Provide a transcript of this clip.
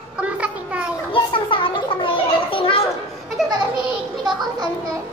Kumusta si Kai? Diyan sa ano, sa may Sinhay. Ito pala may call center.